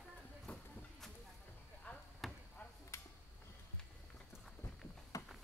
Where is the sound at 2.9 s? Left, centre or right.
Left.